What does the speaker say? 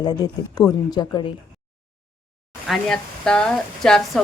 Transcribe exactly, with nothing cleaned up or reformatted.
देते पोरींच्याकडे. आणि आत्ता चार.